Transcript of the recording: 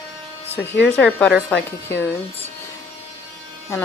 So here's our butterfly cocoons. And